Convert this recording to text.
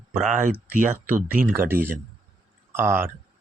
প্রায় 73 দিন কাটিয়েছেন। আর